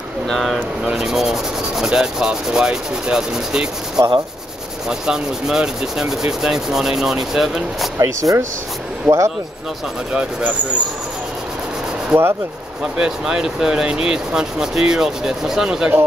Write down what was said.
No, not anymore. My dad passed away in 2006. Uh-huh. My son was murdered December 15th, 1997. Are you serious? What happened? Not something I joke about, Chris. What happened? My best mate of 13 years punched my 2-year-old to death. My son was actually